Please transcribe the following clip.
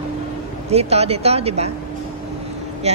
Dito, dito, di ba?